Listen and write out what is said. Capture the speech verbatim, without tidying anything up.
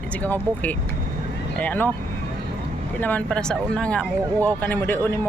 Di ka mabuhi. Eh ano? Di naman para sa una nga muuwaw ka nimo, diun nimo.